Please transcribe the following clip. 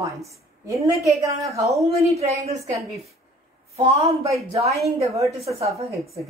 Points. என்ன கேக்குறாங்க? How many triangles can be formed by joining the vertices of a hexagon?